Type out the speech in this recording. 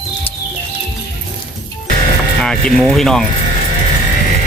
กินหมูพี่น้อง